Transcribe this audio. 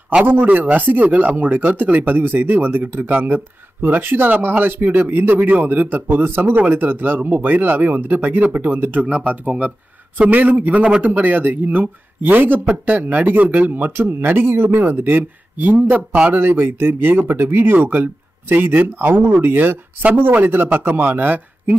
அவங்களுடைய ரசிகர்கள் அவங்களுடைய கருத்துக்களை பதிவு செய்து வந்துகிட்டு இருக்காங்க. ஸோ ரக்ஷிதா மகாலட்சுமியுடைய இந்த வீடியோ வந்துட்டு தற்போது சமூக வலைத்தளத்தில் ரொம்ப வைரலாகவே வந்துட்டு பகிரப்பட்டு வந்துட்டு இருக்குன்னா பார்த்துக்கோங்க. ஸோ மேலும் இவங்க மட்டும் கிடையாது, இன்னும் ஏகப்பட்ட நடிகர்கள் மற்றும் நடிகைகளுமே வந்துட்டு இந்த பாடலை வைத்து ஏகப்பட்ட வீடியோக்கள் செய்து அவங்களுடைய சமூக வலைத்தள பக்கமான